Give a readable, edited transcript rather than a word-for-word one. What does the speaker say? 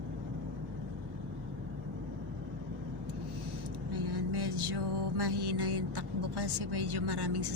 Ayan, medyo mahina yung takbo kasi medyo maraming